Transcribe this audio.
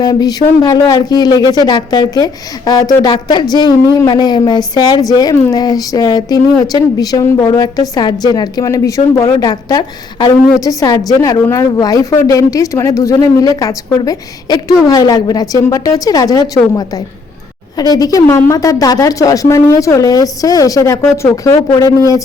ভীষণ ভালো আর কি লেগেছে ডাক্তারকে। তো ডাক্তার যে ইনি মানে স্যার যে, তিনি হচ্ছেন ভীষণ বড় একটা সার্জেন আর কি, মানে ভীষণ বড় ডাক্তার, আর উনি হচ্ছে সার্জেন, আর ওনার ওয়াইফও ডেন্টিস্ট, মানে দুজনে মিলে কাজ করবে, একটুও ভয় লাগবে না। চেম্বারটা হচ্ছে রাজারহাট চৌমাথায়। আর এদিকে মাম্মা তার দাদার চশমা নিয়ে চলে এসছে, এসে দেখো চোখেও পড়ে নিয়েছে।